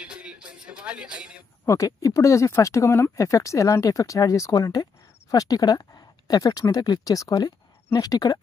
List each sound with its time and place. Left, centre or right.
0.0 s music: centre
1.7 s speech: left